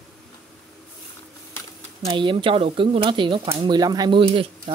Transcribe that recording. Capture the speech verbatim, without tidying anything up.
Này em cho độ cứng của nó thì nó khoảng mười lăm hai mươi đi. Đó.